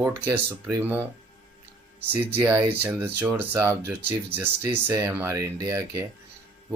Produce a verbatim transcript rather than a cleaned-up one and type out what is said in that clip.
Court के supremo सी जे आई चंद्रचूड़ साहब, जो चीफ जस्टिस है हमारे इंडिया के।